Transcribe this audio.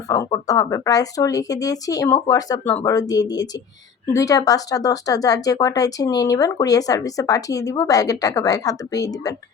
Confirm করতে হবে। প্রাইসটাও লিখে দিয়েছি, ইমো হোয়াটসঅ্যাপ নম্বরও দিয়ে দিয়েছি। 2টা, 5টা, 10টা, যার যে কয়টা ইচ্ছে নিয়ে নেবেন, কুরিয়ার সার্ভিসে পাঠিয়ে দিব, ব্যাগের টাকা ব্যাগ হাতে পেয়ে দিবেন।